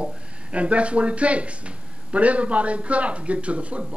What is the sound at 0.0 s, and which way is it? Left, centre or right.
A man's voice, right.